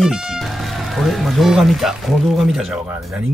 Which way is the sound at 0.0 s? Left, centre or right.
Centre.